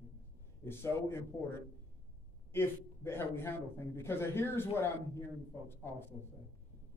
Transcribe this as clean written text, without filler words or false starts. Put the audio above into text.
It's so important how we handle things, because here's what I'm hearing folks also say.